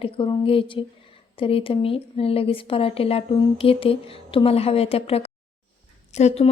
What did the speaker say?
करून घ्यायचे. तर इथं मी लगेच पराठे लाटून घेते. तुम्हाला हव्या त्या प्रकार तर तुम्हाला.